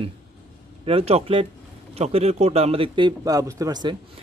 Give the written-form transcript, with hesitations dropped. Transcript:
এটা চকলেটের কোটা আমরা দেখতেই বুঝতে পারছেন।